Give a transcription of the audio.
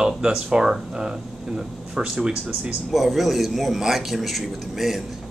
Thus far in the first 2 weeks of the season? Well, really, it's more my chemistry with the men.